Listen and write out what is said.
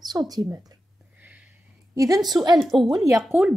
سنتيمتر. إذا السؤال الأول يقول.